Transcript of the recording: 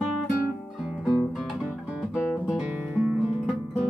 (no speech)